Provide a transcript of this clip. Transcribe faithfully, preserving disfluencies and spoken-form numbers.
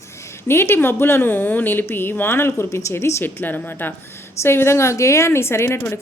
నీటి మబ్బులను నిలిపి వానలు కురిపించేది చెట్లు అనమాట. సో ఈ విధంగా గేయాన్ని సరైనటువంటి.